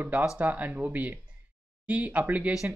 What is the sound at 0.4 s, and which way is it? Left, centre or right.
Speech, right.